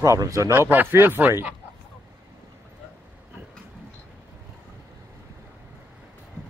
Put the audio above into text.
Problem, so no problem. Feel free.